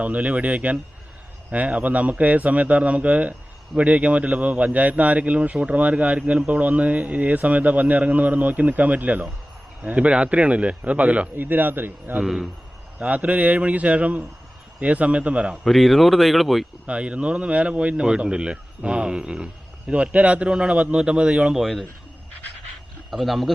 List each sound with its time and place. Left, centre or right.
0.0 s a man's voice: centre
12.2 s speech: centre
13.0 s a man's voice: centre
15.6 s speech: centre
16.8 s speech: centre
21.5 s speech: centre
23.1 s speech: centre